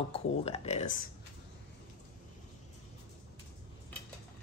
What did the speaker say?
Cool that is.